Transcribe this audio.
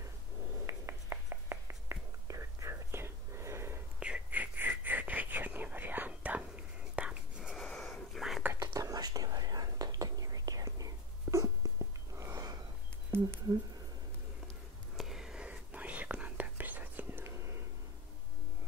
Чуть-чуть. Чуть-чуть, чуть-чуть вечерний вариант, да. Да. Майка это домашний вариант, это не вечерний. Угу. Носик надо обязательно.